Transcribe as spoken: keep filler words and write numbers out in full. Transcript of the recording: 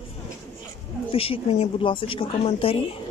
Пишіть мені, будь ласка, коментарі.